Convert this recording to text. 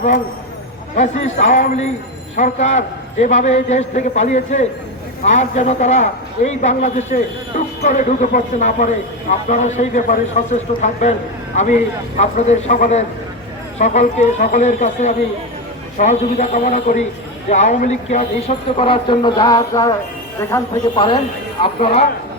এবং ফ্যাসিস্ট আওয়ামী লীগ সরকার যেভাবে এই দেশ থেকে পালিয়েছে, আর যেন তারা এই বাংলাদেশে টুক করে ঢুকে পড়তে না পারে, আপনারা সেই ব্যাপারে সচেষ্ট থাকবেন। আমি আপনাদের সকলের কাছে আমি সহযোগিতা কামনা করি যে আওয়ামী লীগকে নিষিদ্ধ করার জন্য যা যা যেখান থেকে পারেন আপনারা।